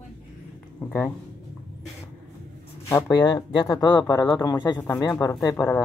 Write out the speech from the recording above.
Ok. Ah, pues ya está todo para el otro muchacho también, para usted y para la